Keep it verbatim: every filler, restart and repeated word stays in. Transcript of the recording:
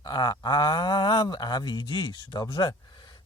A, a, a widzisz, dobrze.